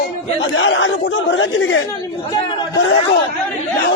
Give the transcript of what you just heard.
ಅದು ಯಾರು ಆರ್ಡರ್ ಕೊಟ್ಟು ಬರ್ಬೇಕು, ಇಲ್ಲಿಗೆ ಬರ್ಬೇಕು. ಯಾವ.